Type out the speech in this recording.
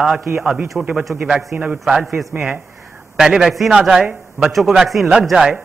कि अभी छोटे बच्चों की वैक्सीन अभी ट्रायल फेज में है, पहले वैक्सीन आ जाए, बच्चों को वैक्सीन लग जाए।